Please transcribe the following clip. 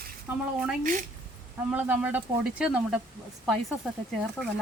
നമ്മൾ ഉണങ്ങി നമ്മൾ നമ്മളുടെ പൊടിച്ച് നമ്മുടെ സ്പൈസസ് ഒക്കെ ചേർത്ത് നല്ല.